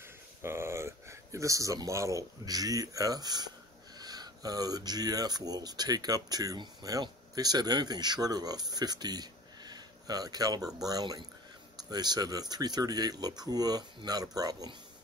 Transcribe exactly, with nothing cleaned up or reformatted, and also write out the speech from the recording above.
Uh, this is a model G F. Uh, the G F will take up to, well, they said anything short of a fifty uh, caliber Browning. They said a three thirty-eight Lapua, not a problem.